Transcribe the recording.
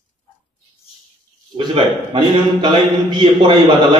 बुजिबाय? माने नों दालाय नों बिए फरायोबा दालाय।